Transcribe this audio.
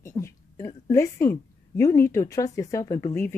Listen, you need to trust yourself and believe.